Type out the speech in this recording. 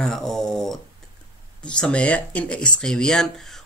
Oo sameeya in ay isqeybiyaan.